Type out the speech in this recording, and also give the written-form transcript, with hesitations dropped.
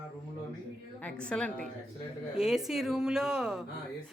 రూమ్లోని. Excellent. ఎక్సలెంట్గా. AC రూమ్లో. AC.